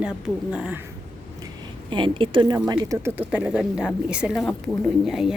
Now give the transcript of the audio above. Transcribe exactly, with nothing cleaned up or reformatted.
Na bunga. And ito naman, ito, ito, ito talaga ang dami. Isa lang ang puno niya. Ayan.